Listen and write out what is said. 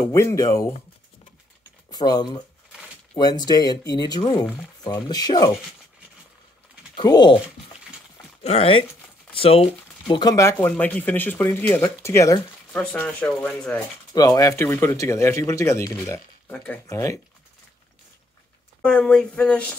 The window from Wednesday and Enid's room from the show. Cool. All right. So we'll come back when Mikey finishes putting it together. First, I'm going to show Wednesday. Well, after we put it together. After you put it together, you can do that. Okay. All right. Finally finished.